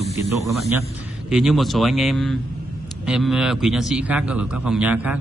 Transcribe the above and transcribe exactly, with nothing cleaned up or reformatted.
Đúng tiến độ các bạn nhé. Thì như một số anh em em quý nha sĩ khác ở các phòng nha khác.